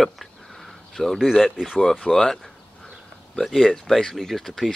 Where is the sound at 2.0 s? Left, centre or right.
Centre.